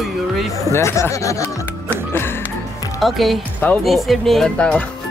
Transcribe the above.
Yuri. Okay. Tao po. This evening. Walang tao.